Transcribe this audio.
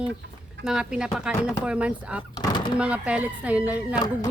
Mga pinapakain na 4 months up, yung mga pellets na yun,